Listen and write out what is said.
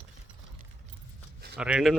రెండు.